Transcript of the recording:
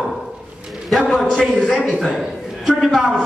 That blood changes everything. Turn your Bibles.